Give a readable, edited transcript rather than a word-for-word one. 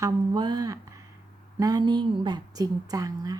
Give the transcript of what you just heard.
คำว่า หน้านิ่งแบบจริงจังนะ